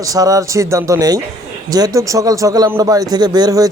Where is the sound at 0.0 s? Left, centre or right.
Centre.